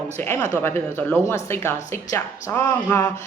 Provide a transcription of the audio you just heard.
ဘူးဆိုရင်အဲ့မှာသူကဘာဖြစ်လဲဆိုတော့လုံးဝစိတ်ကစိတ်ကြစားငါ။